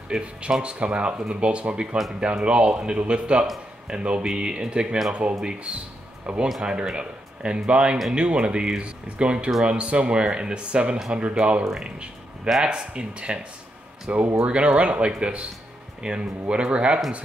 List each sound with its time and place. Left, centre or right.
0.1 s speech: centre
0.5 s speech: right